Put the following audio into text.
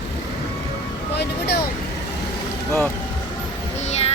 Boy Budong. Oh. Niya.